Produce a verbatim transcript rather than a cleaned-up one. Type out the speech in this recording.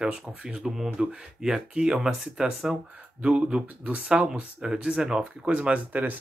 Os confins do mundo. E aqui é uma citação do, do, do Salmo dezenove, que coisa mais interessante.